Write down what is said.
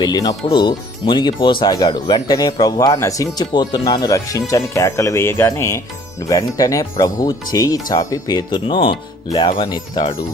వెళ్ళినప్పుడు మునిగిపోసాగాడు. వెంటనే ప్రభువా నశించిపోతున్నాను రక్షించని కేకలు వేయగానే వెంటనే ప్రభువు చేయి చాపి పేతురును లేవనెత్తాడు.